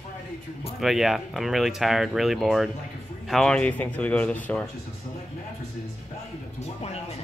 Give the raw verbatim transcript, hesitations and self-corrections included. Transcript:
But yeah, I'm really tired, really bored. How long do you think till we go to the store? twenty minutes.